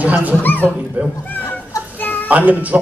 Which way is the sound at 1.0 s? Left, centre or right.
Right.